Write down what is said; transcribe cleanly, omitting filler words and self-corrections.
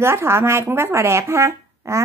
Gết họ mai cũng rất là đẹp ha.